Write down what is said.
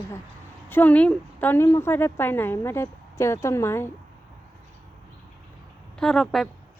ค่ะ ช่วงนี้ตอนนี้ไม่ค่อยได้ไปไหน ไม่ได้เจอต้นไม้ ถ้าเราไป